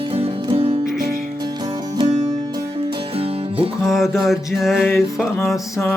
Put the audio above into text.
Bu kadar cefana.